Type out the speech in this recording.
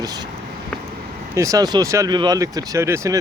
İnsan sosyal bir varlıktır. Çevresini